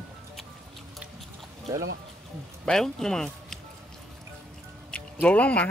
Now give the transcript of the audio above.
Béo lắm á. Béo nhưng mà đồ lắm mà.